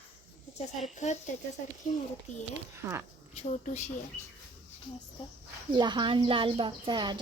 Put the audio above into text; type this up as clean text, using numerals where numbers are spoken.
त्याच्यासारखी मूर्ती आहे. हा. छोटूशी आहे, मस्त. लहान लालबागचा राजा.